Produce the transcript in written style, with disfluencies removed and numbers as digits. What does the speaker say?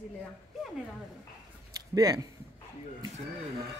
Si le da. Bien, le da, ¿verdad? Bien. Sí,